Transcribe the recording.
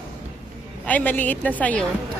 Ay, maliit na sa'yo.